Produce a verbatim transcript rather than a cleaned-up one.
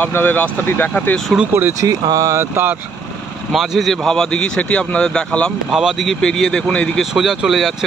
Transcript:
আপনাদের রাস্তাটি দেখাতে শুরু করেছি, তার মাঝে যে ভাবাদিঘি সেটি আপনাদের দেখালাম। ভাবাদিঘি পেরিয়ে দেখুন এদিকে সোজা চলে যাচ্ছে।